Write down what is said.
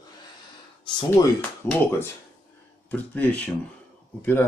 Свой локоть предплечьем упираем.